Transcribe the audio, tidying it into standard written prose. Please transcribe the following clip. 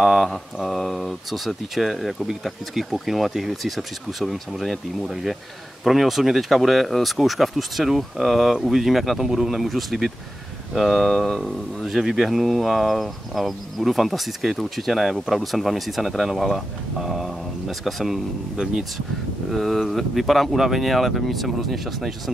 A co se týče jakoby taktických pokynů a těch věcí, se přizpůsobím samozřejmě týmu, takže pro mě osobně teďka bude zkouška v tu středu, uvidím, jak na tom budu, nemůžu slíbit, že vyběhnu a budu fantastický, to určitě ne, opravdu jsem 2 měsíce netrénoval a dneska jsem vevnitř, vypadám unaveně, ale vevnitř jsem hrozně šťastný, že jsem